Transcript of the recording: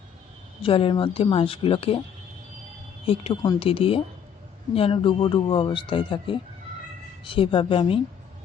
জলের মধ্যে মাছগুলোকে একটু খুন্তি দিয়ে যেন ডুবো ডুবো অবস্থায় থাকে সেভাবে আমি।